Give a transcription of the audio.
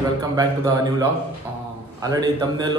Welcome back to the new vlog. Already thumbnail.